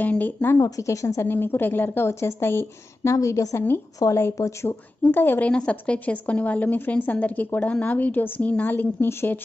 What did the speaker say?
చేయండి. నా నోటిఫికేషన్స్ అన్నీ మీకు రెగ్యులర్గా వచ్చేస్తాయి. నా వీడియోస్ అన్నీ ఫాలో అయిపోవచ్చు. ఇంకా ఎవరైనా సబ్స్క్రైబ్ చేసుకునే వాళ్ళు మీ ఫ్రెండ్స్ అందరికీ కూడా నా వీడియోస్ని, నా లింక్ని షేర్.